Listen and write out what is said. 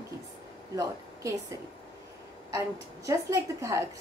Lord Kesari. And just like the